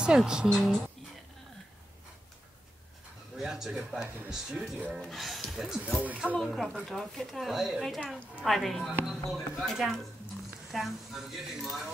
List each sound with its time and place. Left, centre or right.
0.0 s speech: centre
0.5 s speech: centre
3.3 s speech: centre
5.9 s speech: centre
6.4 s speech: centre